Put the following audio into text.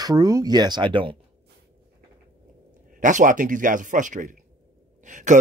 True? Yes, I don't. That's why I think these guys are frustrated. Because